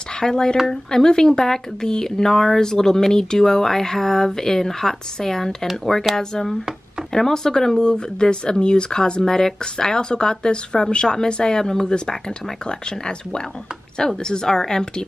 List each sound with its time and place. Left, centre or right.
0.2 s speech: centre